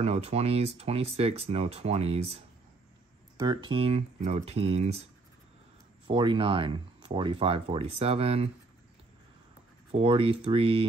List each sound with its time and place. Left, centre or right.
0.0 s speech: right
6.0 s speech: centre
9.9 s speech: right